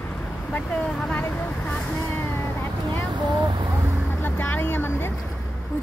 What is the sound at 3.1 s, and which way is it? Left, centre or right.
Speech, right.